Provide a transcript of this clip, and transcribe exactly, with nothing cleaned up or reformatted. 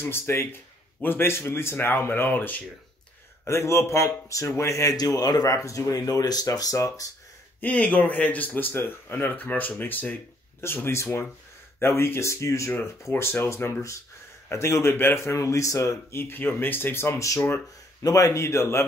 Mistake was basically releasing an album at all this year. I think Lil Pump should have went ahead and did what other rappers do when they know this stuff sucks. He ain't go ahead and just list a, another commercial mixtape. Just release one. That way you can excuse your poor sales numbers. I think it would be better for him to release an E P or mixtape, something short. Nobody needed eleven.